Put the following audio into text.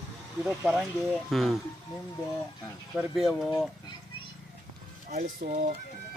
ಇದು ಪರಂಗಿ, ನಿಂಬೆ, ಕರಿಬೇವು, ಹಳಸು.